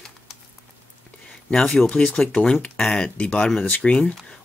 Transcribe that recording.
Now if you will please click the link at the bottom of the screen.